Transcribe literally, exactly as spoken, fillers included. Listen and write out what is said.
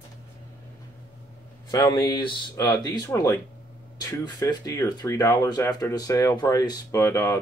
Found these. Uh, these were like two fifty or three dollars after the sale price, but uh,